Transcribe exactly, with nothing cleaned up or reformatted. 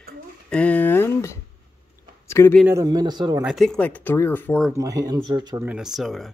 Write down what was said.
And it's gonna be another Minnesota one. I think like three or four of my inserts were Minnesota.